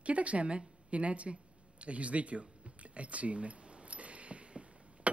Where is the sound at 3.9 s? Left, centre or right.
Right.